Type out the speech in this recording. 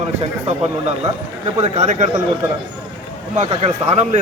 మనకు శంకుస్థాపనలు ఉండాలా, లేకపోతే కార్యకర్తలు కొడతారా? మాకు అక్కడ స్థానం లేదు.